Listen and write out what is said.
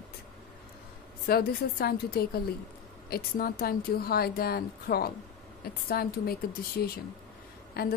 So this is time to take a leap. It's not time to hide and crawl. It's time to make a decision. And the